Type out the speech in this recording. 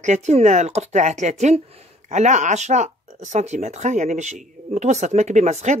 30 القطر تاعه 30 على 10 سنتيمتر، يعني ماشي متوسط، ما كبير ما صغير.